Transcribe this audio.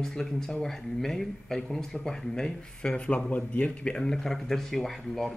وصلك انت واحد ال mail، غيكون وصلك واحد ال mail في la boîte ديالك بانك راك درتي واحد l'ordre.